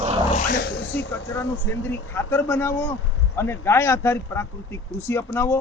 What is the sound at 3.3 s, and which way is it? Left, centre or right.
Speech, centre.